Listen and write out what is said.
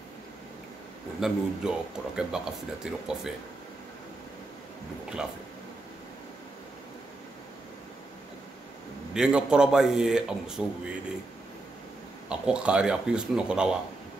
U nan'u jɔ kɔrɔkɛ ba ka finɛtiri kɔfɛ dugutila fɛ. Denkɛ kɔrɔba ye a muso wele, a ko kari, a ko i sunɔgɔra wa?